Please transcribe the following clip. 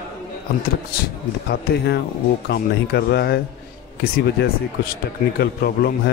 अंतरिक्ष दिखाते हैं वो काम नहीं कर रहा है, किसी वजह से कुछ टेक्निकल प्रॉब्लम है।